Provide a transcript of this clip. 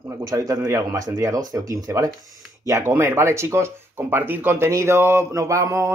Una cucharita tendría algo más, tendría 12 o 15, ¿vale? Y a comer, ¿vale, chicos? Compartir contenido, nos vamos.